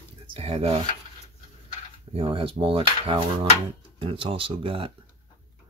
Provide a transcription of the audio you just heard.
It had, you know, it has Molex power on it, and it's also got